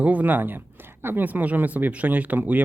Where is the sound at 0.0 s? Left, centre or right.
Right.